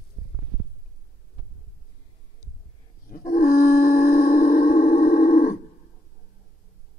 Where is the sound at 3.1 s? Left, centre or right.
Left.